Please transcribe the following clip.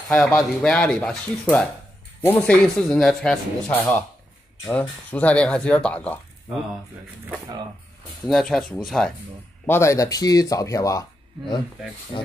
还要把这个碗里把它洗出来。我们摄影师正在传素材哈，素材量还是有点大嘎。啊，对，看了。正在传素材，马大爷在 P 照片哇。嗯。